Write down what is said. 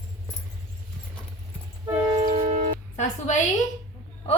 सासूबाई, ओ.